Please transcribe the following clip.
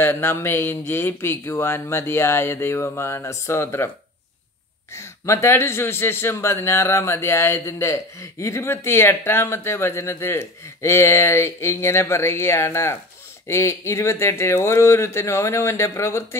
നമ്മെയും ജയിപ്പിക്കുവാൻ മതിയായ ദൈവമാണ്. സ്തോത്രം. മത്തായിയുടെ സുവിശേഷം 16-ാം അധ്യായത്തിന്റെ 28-ാമത്തെ വചനത്തിൽ ഇങ്ങനെ പറയുകയാണ്. ഈ 28-ൽ ഓരോരുത്തരും അവനവന്റെ പ്രവൃത്തി.